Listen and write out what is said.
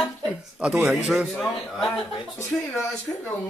I don't think so. It's quite well.